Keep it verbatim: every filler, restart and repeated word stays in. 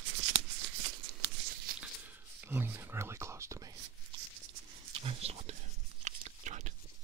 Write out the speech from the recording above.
Lean in really close to me. I just want to try to.